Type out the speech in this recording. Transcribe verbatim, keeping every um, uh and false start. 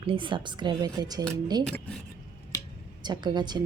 Please subscribe అయితే చేయండి. చక్కగా చిన్న.